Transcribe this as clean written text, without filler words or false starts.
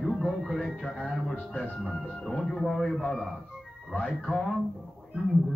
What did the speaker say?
You go collect your animal specimens. Don't you worry about us. Right, Kong?